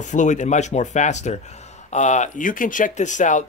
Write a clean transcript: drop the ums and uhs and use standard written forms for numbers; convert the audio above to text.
fluid and much more faster. You can check this out.